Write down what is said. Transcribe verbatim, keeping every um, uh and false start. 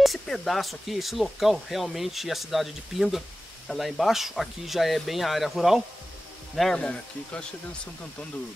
Esse pedaço aqui, esse local, realmente é a cidade de Pinda, é lá embaixo. Aqui já é bem a área rural, né, irmão? É, aqui quase chegando em Santo Antônio do,